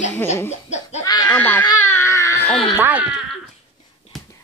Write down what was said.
I'm bye. I'm bye.